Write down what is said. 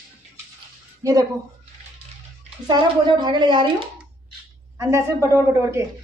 ये देखो सारा बोझा उठा के ले जा रही हूँ अंदर से बटोर बटोर के।